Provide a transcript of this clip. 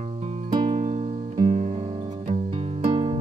(no speech)